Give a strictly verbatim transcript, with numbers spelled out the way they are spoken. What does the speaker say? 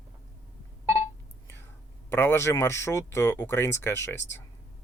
Проложи маршрут, Украинская, шесть.